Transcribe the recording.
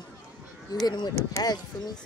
You hit him with the pads, you feel me?